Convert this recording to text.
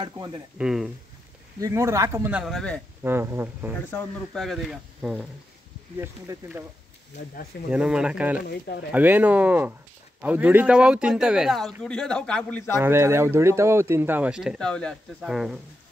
ಮಾಡ್ಕೊಂಬಂದೇನೆ. ಈಗ ನೋಡ್ರಿ ಹಾಕೊಂಬಂದಲ್ಲ ರವೆ. ಹಾಂ ಹಾಂ ಹಾಂ 2100 ರೂಪಾಯಿ ಆಗದ ಈಗ. ಎಷ್ಟು ಮೂಟೆ ತಿಂದವ? ಏನೋ ಮಾಡೋಕ್ಕಾಗಲ್ಲ. ಅವೇನು ಅವು ದುಡಿತಾವ, ಅವು ತಿಂತವೆ. ಅವು ದುಡಿಯೋದು ಅವಕ್ಕೆ ಆಗ್ಬಿಡ್ಲಿ ಸಾಕು. ಅದೇ ಅದೇ, ಅವು ದುಡಿತಾವ, ಅವು ತಿಂತಾವ ಅಷ್ಟೇ. ತಿಂತಾವಲಿ ಅಷ್ಟೇ ಸಾಕು. ಹಾಂ.